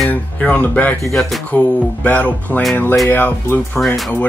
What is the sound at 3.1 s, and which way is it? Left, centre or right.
Speech, left.